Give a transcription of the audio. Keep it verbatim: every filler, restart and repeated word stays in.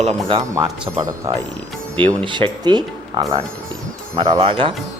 అనుకూలముగా మార్చబడతాయి. దేవుని శక్తి అలాంటిది. మరి అలాగా.